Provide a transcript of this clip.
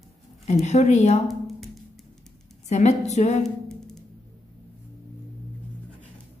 الحرية، تمتع.